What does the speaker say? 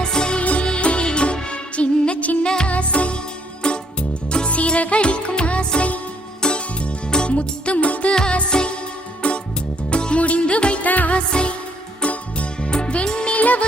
ஆசை, சின்ன சின்ன ஆசை, சிறகடிக்கும் ஆசை, முத்து முத்து ஆசை, முடிந்து வைத்த ஆசை, வெண்ணிலவு.